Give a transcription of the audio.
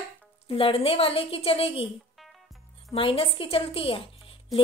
लड़ने वाले की चलेगी, माइनस की चलती है।